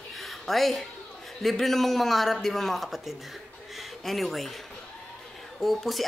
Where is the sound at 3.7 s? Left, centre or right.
Centre.